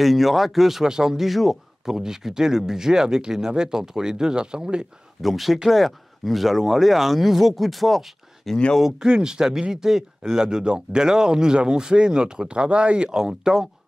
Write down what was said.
Et il n'y aura que 70 jours pour discuter le budget avec les navettes entre les deux assemblées. Donc c'est clair, nous allons aller à un nouveau coup de force. Il n'y a aucune stabilité là-dedans. Dès lors, nous avons fait notre travail en temps.